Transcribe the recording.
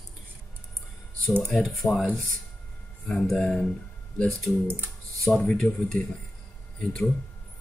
So add files, and then let's do short video with the intro.